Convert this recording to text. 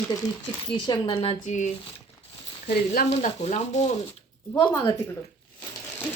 त्याची चिक्की शेंगदाणाची खरेदी. लांबून दाखव, लांबून. हो, मागं तिकडं.